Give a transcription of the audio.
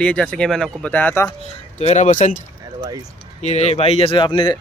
ये जैसे कि मैंने आपको बताया था, तो ये रहा बसंत, हेलो भाई, ये रहे भाई, जैसे आपने।